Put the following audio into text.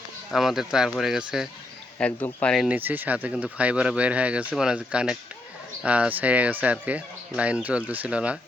আমাদের তার পড়ে গেছে একদম পানির নিচে, সাথে কিন্তু ফাইবারও বের হয়ে গেছে, মানে কানেক্ট ছেড়ে গেছে আর কি, লাইন চলতেছিল না।